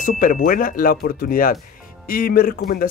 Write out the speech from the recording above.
Súper buena la oportunidad. Y mi recomendación.